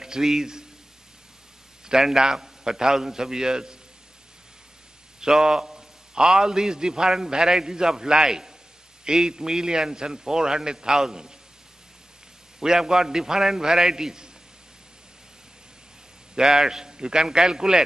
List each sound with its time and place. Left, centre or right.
0.0 s speech: centre
1.9 s a man's voice: centre
5.2 s a man's voice: centre
12.5 s a man's voice: centre
16.3 s a man's voice: centre